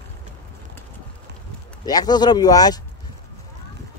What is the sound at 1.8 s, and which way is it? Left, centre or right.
Speech, centre.